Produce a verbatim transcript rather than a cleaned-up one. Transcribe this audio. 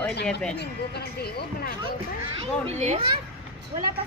eleven. Linggo ka ng D O, managaw ka. Bilis. Wala pa.